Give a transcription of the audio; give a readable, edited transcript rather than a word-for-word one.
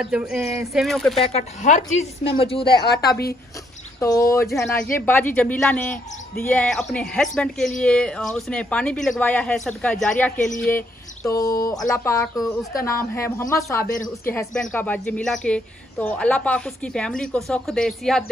सेवियों के पैकेट, हर चीज़ इसमें मौजूद है, आटा भी। तो जो है ना ये बाजी जमीला ने दिए हैं अपने हस्बैंड के लिए, उसने पानी भी लगवाया है सदका जारिया के लिए। तो अल्लाह पाक, उसका नाम है मोहम्मद साबिर, उसके हस्बैंड का, बाजी जमीला के। तो अल्लाह पाक उसकी फैमिली को सुख दे, सेहत दे।